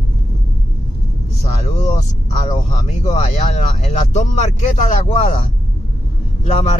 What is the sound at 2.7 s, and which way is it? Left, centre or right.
Speech, left.